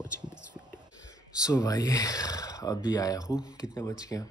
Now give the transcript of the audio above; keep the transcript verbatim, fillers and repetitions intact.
Watching this video. So भाई अभी आया हूँ, कितने बज गए?